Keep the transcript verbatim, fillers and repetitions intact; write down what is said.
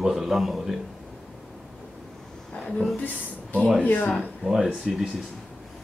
Was a lump, was it? I don't know, this From what I see, here ah. From what I see, this is.